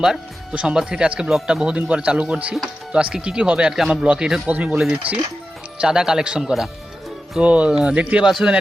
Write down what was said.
তো সোমবার থেকে আজকে ব্লগটা বহুদিন পরে চালু করছি। তো আজকে কী কী হবে আর কি আমার ব্লগে, এটা প্রথমেই বলে দিচ্ছি। চাঁদা কালেকশন করা। তো দেখতেই পাচ্ছ এখানে।